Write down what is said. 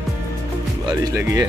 बारिश लगी है।